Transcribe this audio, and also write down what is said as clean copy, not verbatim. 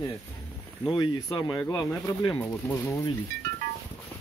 Ну и самая главная проблема, вот можно увидеть.